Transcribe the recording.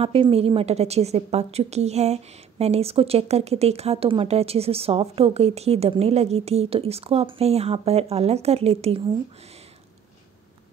यहाँ पे मेरी मटर अच्छे से पक चुकी है। मैंने इसको चेक करके देखा तो मटर अच्छे से सॉफ्ट हो गई थी, दबने लगी थी। तो इसको अब मैं यहाँ पर अलग कर लेती हूँ।